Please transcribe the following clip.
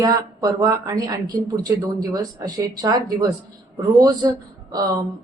परवा आणि आणखीन पुढचे 2 दिवस असे 4 दिवस रोज.